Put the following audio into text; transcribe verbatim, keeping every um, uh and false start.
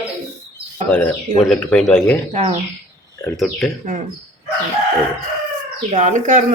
பாருங்க, ஒரு litre paint வாங்கி ஆ அப்படி தொட்டு. ம். இது அழுக்கா.